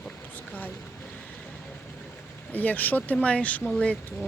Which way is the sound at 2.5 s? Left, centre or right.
Left.